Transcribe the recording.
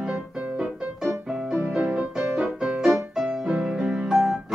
(no speech)